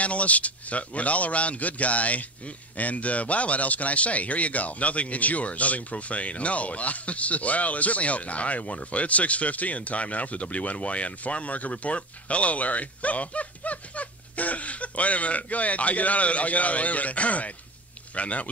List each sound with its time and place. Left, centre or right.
0.0 s a man's voice: left